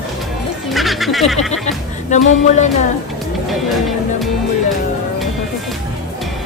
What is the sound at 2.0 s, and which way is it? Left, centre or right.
Speech, left.